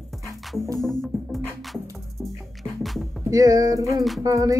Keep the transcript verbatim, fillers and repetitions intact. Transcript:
Yeah, honey.